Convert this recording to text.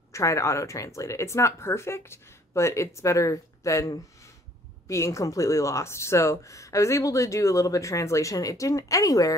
try to auto-translate it. It's not perfect, but it's better than being completely lost. So I was able to do a little bit of translation. It didn't anywhere.